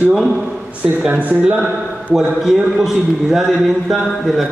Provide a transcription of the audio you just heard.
Se cancela cualquier posibilidad de venta de la